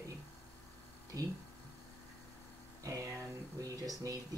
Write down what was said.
And we just need the